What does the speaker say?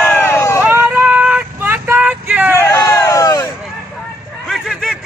Bharat Mata ki.